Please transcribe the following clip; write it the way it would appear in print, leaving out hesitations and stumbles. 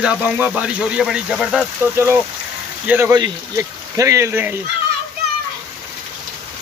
जा पाऊंगा, बारिश हो रही है बड़ी ज़बरदस्त। तो चलो ये देखो जी, ये फिर खेल रहे हैं ये।